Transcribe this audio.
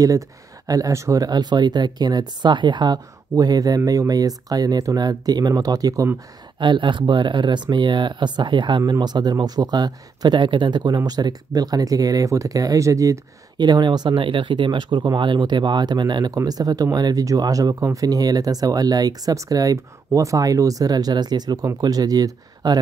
طيلة الأشهر الفارطة كانت صحيحة، وهذا ما يميز قناتنا، دائما ما تعطيكم الأخبار الرسمية الصحيحة من مصادر موثوقة. فتأكد أن تكون مشترك بالقناة لكي لا يفوتك أي جديد. إلى هنا وصلنا إلى الختام، أشكركم على المتابعة، أتمنى أنكم استفدتم وأن الفيديو أعجبكم. في النهاية لا تنسوا ال like، subscribe، وفعلوا زر الجرس ليصلكم كل جديد.